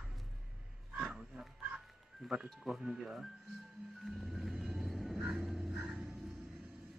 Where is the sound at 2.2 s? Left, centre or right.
Centre.